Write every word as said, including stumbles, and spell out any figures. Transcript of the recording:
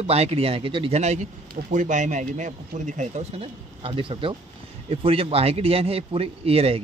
बाएं की डिजाइन आएगी, जो डिजाइन आएगी वो पूरी बाएं में आएगी। मैं आपको पूरी दिखा देता हूँ इसके अंदर, आप देख सकते हो ये पूरी जो बाएं की डिजाइन है ये पूरी ये रहेगी।